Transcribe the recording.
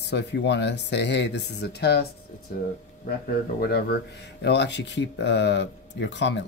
So if you want to say, hey, this is a test, it's a record or whatever, it'll actually keep your comment.